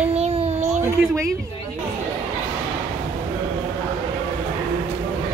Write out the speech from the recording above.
Look, he's waving.